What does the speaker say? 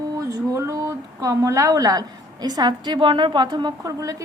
হলুদ, কমলা ও লাল। এই সাতটি বর্ণের প্রথম অক্ষরগুলোকে